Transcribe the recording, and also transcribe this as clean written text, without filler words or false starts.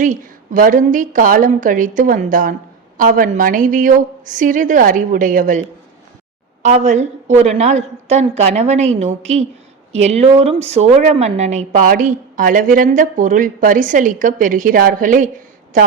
வருந்தி காலம் கழித்து வந்தான். அவன் மனைவியோ சிறிது அறிவுடையவள். அவள் ஒரு நாள் தன் கணவனை நோக்கி, எல்லோரும் சோழ மன்னனை பாடி அளவிறந்த பொருள் பரிசளிக்கப் பெறுகிறார்களே,